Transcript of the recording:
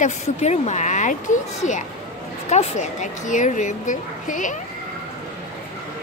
В супермаркете, в кафе такие рыбы.